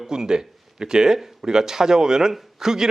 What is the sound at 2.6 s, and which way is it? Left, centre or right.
Speech, centre.